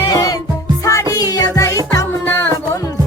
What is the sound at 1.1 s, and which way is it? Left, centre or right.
Music, left.